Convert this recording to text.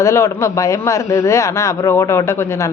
முதல்ல ஓட்டும்போது பயமாக இருந்தது. ஆனால் அப்புறம் ஓட்ட ஓட்ட கொஞ்சம் நல்லா.